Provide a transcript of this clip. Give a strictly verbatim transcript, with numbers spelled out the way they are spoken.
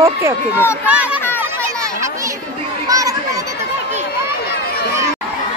Okay okay.